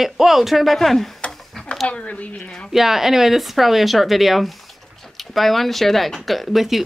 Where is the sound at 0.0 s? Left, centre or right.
Centre.